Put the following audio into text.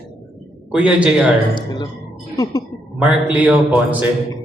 Kuya JR. Mark Leo Ponce.